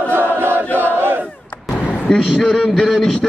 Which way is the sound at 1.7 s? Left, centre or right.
Left.